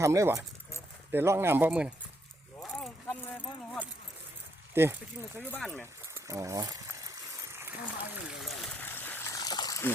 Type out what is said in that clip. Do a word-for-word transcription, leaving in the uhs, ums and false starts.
ทำเลยบ่ เดี๋ยวล่องน้ำบ่มือน่ะ ทำเลยเพราะฮอด ติ ไปกินกับอยู่บ้านไหม อ๋อ